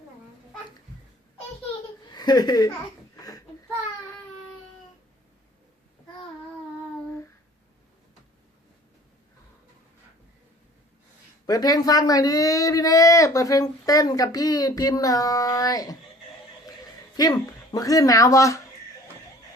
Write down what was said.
เปิดเพลงฟังหน่อยดิพี่เน่เปิดเพลงเต้นกับพี่พิมพ์หน่อย พิมพ์เมื่อคืนหนาวปะ?